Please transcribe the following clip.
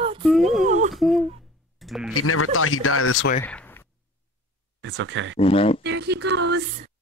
He never thought he'd die this way. It's okay. There he goes.